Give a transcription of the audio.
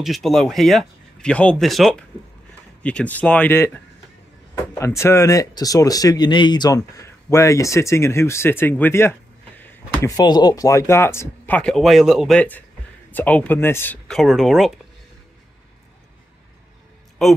Just below here, if you hold this up, you can slide it and turn it to sort of suit your needs on where you're sitting and who's sitting with you. You can fold it up like that, pack it away a little bit to open this corridor up. Over